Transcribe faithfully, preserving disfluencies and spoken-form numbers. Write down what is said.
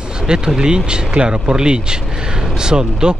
Esto es Lynch, claro, por Lynch. Son dos.